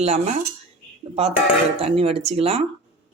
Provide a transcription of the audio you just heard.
இல்லாமல் பாத்திரத்தில் தண்ணி வடிச்சிக்கலாம்.